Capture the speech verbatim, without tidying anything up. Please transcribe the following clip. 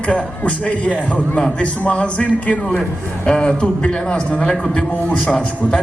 Вже є одна. Десь у магазин кинули е, тут біля нас недалеко димову шашку. Так?